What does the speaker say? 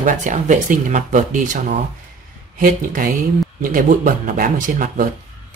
Các bạn sẽ vệ sinh cái mặt vợt đi cho nó hết những cái bụi bẩn nó bám ở trên mặt vợt.